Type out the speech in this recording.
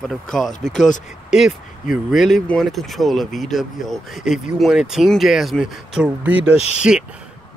For the cause, because if you really want to control a VWO, if you wanted Team Jasmine to be the shit,